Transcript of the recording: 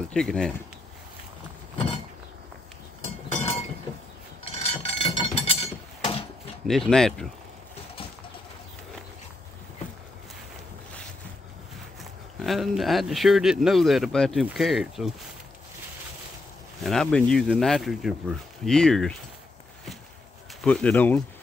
The chicken house. And it's natural. I sure didn't know that about them carrots. And I've been using nitrogen for years, putting it on.